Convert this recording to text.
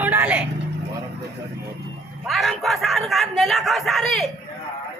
ఉండాలి. వారంకోసారి కాదు, నెలకోసారి.